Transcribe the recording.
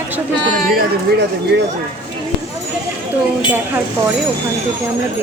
একসাথে। তো দেখার পরে ওখান থেকে আমরা।